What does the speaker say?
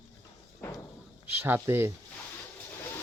সাথে।